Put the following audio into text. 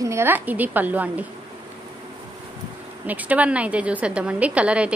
కదా, ఇది పళ్ళు అండి. నెక్స్ట్ వన్ అయితే చూసేద్దామండి. కలర్ అయితే.